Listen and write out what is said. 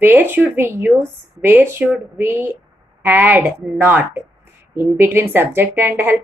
Where should we use, where should we add not? In between subject and helping.